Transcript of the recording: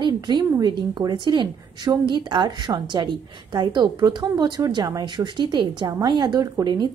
Dream wedding করেছিলেন সঙ্গীত আর সঞ্চারী। তাই তো প্রথম বছর জামাই ষষ্ঠীতে জামাই আদর করে নিচ্ছে।